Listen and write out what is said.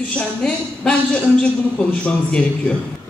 Düşen ne? Bence önce bunu konuşmamız gerekiyor.